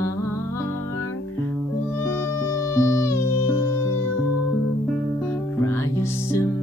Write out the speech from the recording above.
Cry you.